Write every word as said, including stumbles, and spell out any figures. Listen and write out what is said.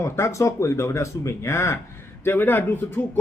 ตักซอกกวยดอดาสุเมญาเจเวดาดูสทุ